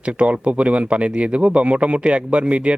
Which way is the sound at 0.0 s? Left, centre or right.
Right.